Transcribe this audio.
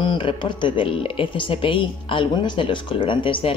Un reporte del ECSPI, algunos de los colorantes de